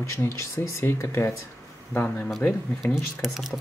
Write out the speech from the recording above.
Ручные часы Seiko 5. Данная модель механическая с.